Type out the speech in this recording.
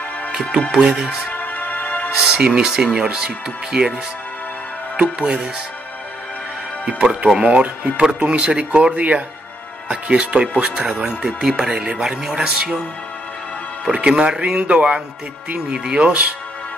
Que tú puedes. Sí, mi Señor, si tú quieres, tú puedes. Y por tu amor y por tu misericordia, aquí estoy postrado ante ti para elevar mi oración, porque me rindo ante ti, mi Dios.